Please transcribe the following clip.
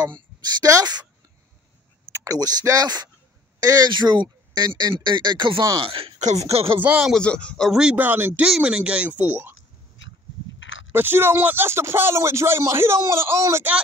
Steph. It was Steph, Andrew, and Kevon. Kevon was a rebounding demon in game 4. But you don't want, that's the problem with Draymond. He don't want to own a